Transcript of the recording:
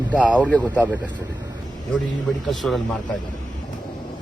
ಅಂತ ಅವ್ರಿಗೆ ಗೊತ್ತಾಗಬೇಕಷ್ಟೇ. ನೋಡಿ, ಈ ಮೆಡಿಕಲ್ ಸ್ಟೋರಲ್ಲಿ ಮಾರ್ತಾ ಇದ್ದಾರೆ.